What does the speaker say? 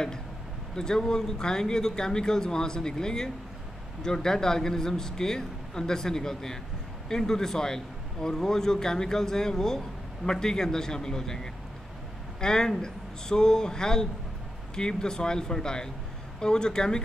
तो जब वो उनको खाएंगे तो केमिकल्स वहाँ से निकलेंगे जो डेड ऑर्गेनिजम्स के अंदर से निकलते हैं, इन to the soil, और वो जो केमिकल्स हैं वो मिट्टी के अंदर शामिल हो जाएंगे। And so help keep the soil fertile, और वो जो केमिकल।